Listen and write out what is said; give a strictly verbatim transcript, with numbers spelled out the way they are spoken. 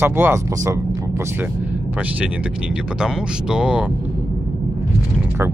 Соблазн после прочтения этой книги, потому что как бы.